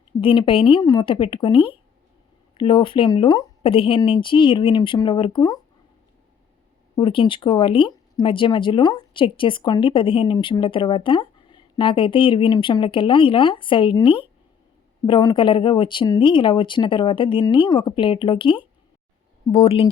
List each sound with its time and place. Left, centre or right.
0.2 s speech: left
6.9 s speech: left